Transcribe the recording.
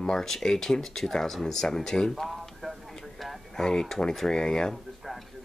March 18th, 2017, at 8:23 a.m.